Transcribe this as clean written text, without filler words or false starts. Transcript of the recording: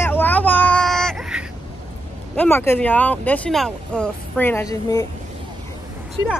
At Walmart. That's my cousin, y'all. That's she not a friend I just met. She not.